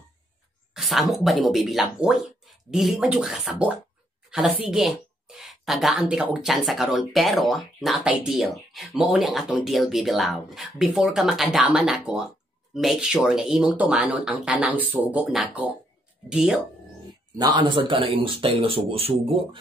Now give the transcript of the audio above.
Kasamok ba nimo, baby love, oy? Dili man jud ka kasabot. Hala sige. Tagaan ti ka og tsansa karon pero naatay deal. Mao ni ang atong deal, baby love. Before ka makadama nako, make sure nga imong tumanon ang tanang sugo nako. Deal? Naa na sad ka na imong style nga sugo-sugo.